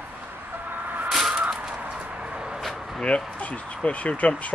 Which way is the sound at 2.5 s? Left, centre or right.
Centre.